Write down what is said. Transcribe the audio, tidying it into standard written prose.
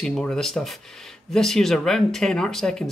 Seen more of this stuff. This here's around 10 arcseconds.